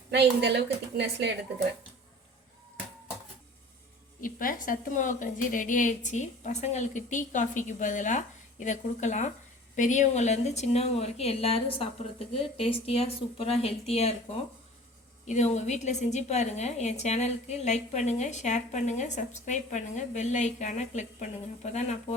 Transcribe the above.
நான் இந்த அளவுக்கு திக்னஸில் எடுத்துக்கிறேன். இப்போ சத்து மாவு கஞ்சி ரெடி ஆயிடுச்சு. பசங்களுக்கு டீ காஃபிக்கு பதிலாக இதை கொடுக்கலாம். பெரியவங்கலேருந்து சின்னவங்க வரைக்கும் எல்லோரும் சாப்பிட்றதுக்கு டேஸ்டியாக, சூப்பராக, ஹெல்த்தியாக இருக்கும். இதை உங்கள் வீட்டில் செஞ்சு பாருங்கள். என் சேனலுக்கு லைக் பண்ணுங்கள், ஷேர் பண்ணுங்கள், சப்ஸ்கிரைப் பண்ணுங்கள், பெல் ஐக்கானை கிளிக் பண்ணுங்கள். அப்போ தான் நான்